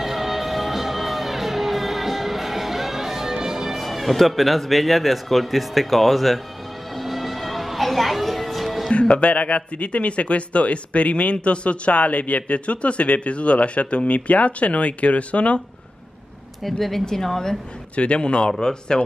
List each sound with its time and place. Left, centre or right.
0.0 s music: centre
3.7 s a man's voice: centre
7.0 s music: centre
9.2 s speech: left
17.0 s a woman's voice: centre
17.9 s a man's voice: left
18.6 s a woman's voice: left